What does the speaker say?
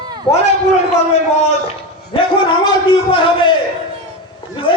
পরে পূরণ করবেন বস, দেখুন আমার কি উপায় হবে।